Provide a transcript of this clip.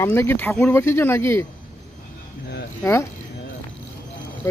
সামনে কি ঠাকুর বসেছে নাকি? হ্যাঁ।